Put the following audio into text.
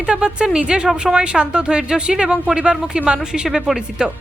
অমিতাভ বচ্চন নিজে সবসময় শান্ত, ধৈর্যশীল এবং পরিবারমুখী মানুষ হিসেবে পরিচিত।